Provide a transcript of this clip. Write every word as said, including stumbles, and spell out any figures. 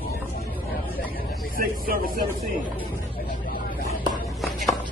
Six, service seventeen.